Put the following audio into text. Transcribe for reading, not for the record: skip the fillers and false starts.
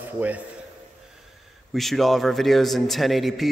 With. We shoot all of our videos in 1080p,